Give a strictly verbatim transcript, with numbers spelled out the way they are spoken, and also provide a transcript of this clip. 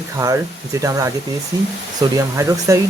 ক্ষার যেটা আমরা আগে পেয়েছি, সোডিয়াম হাইড্রোক্সাইড।